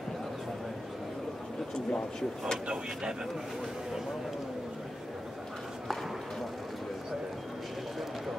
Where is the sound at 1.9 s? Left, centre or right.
Left.